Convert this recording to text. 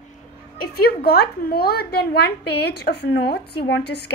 If you've got more than one page of notes you want to scan,